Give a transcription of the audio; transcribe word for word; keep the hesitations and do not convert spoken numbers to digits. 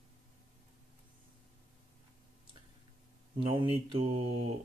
No need to.